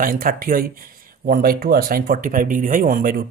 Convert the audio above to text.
Sign 30 হয় 1/2 আর sign 45 degree হয় 1/√2।